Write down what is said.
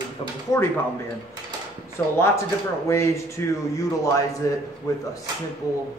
It becomes a 40-pound bin. So lots of different ways to utilize it with a simple